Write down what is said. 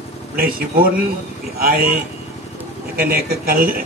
Khublei shibun phi ai ïa kane ka